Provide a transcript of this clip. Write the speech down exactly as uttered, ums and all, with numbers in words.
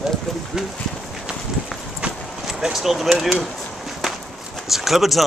Coming through. Next on the menu is a clementine.